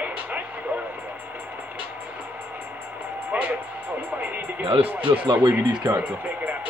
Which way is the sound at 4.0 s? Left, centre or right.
Right.